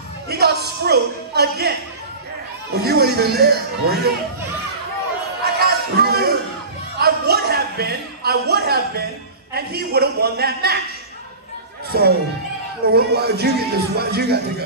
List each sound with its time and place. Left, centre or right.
0.3 s speech: right
5.4 s a sound: right
9.5 s a man's voice: right
12.8 s a man's voice: right